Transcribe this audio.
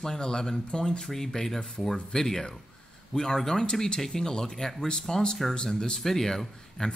X-Plane 11.3 Beta 4 video. We are going to be taking a look at response curves in this video, and